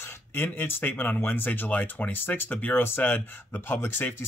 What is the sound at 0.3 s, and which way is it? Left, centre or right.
Speech, left.